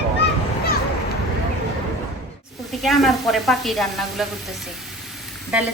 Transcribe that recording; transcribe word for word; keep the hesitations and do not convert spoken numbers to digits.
School থেকে আনার পরে বাকি রান্নাগুলো করতেছি। ডালে।